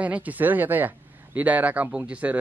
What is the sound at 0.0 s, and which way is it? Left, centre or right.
Speech, right.